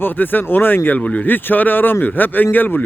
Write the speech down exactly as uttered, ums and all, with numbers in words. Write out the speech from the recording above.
Desen ona engel buluyor. Hiç çare aramıyor. Hep engel buluyor.